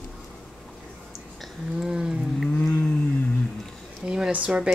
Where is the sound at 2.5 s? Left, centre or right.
Left.